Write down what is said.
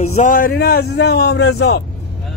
زائرین عزیز امام رضا.